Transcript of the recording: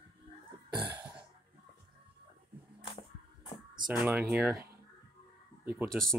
Center line here, equal distance.